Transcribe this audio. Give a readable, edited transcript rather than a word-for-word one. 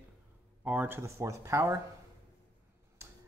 R to the fourth power.